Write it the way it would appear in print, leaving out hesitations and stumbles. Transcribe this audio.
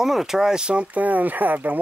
I'm going to try something I've been